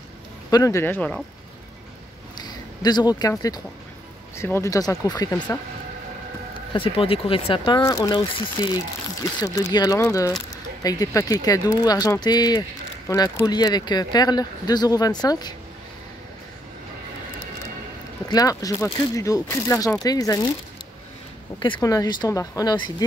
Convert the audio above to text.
Bonhomme de neige, voilà. 2,15 € les trois. C'est vendu dans un coffret comme ça. Ça, c'est pour décorer le sapin. On a aussi ces sortes de guirlandes avec des paquets cadeaux argentés. On a un collier avec perles, 2,25 €. Donc là, je vois que du dos, que de l'argenté, les amis. Qu'est-ce qu'on a juste en bas? On a aussi des